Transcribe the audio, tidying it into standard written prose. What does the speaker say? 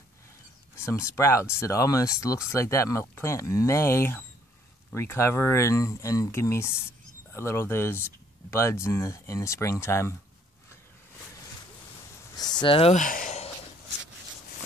Some sprouts that almost looks like that plant may recover and give me a little of those buds in the springtime. So.